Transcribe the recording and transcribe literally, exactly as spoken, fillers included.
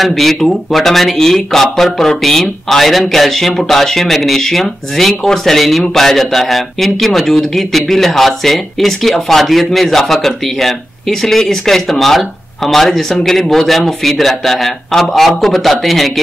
B two, vitamin E, copper, protein, iron, calcium, potassium, magnesium, zinc और selenium पाया जाता है। इनकी मौजूदगी तिब्बी लिहाज से इसकी अफादियत में इजाफा करती है, इसलिए इसका इस्तेमाल हमारे जिस्म के लिए बहुत ज्यादा मुफीद रहता है। अब आपको बताते हैं कि।